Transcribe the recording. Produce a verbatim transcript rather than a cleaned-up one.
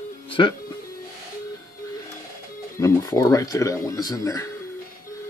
That's it. Number four right there, that one is in there.